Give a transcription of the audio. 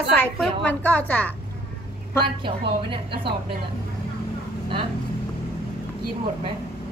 ใส่ปุ๊บมันก็จะ ลาดเขียวพอไหมเนี่ยกระสอบหนึ่งอะนะ กินหมดไหม?